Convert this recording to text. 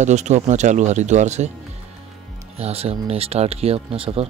दोस्तों अपना चालू हरिद्वार से, यहाँ से हमने स्टार्ट किया अपना सफ़र।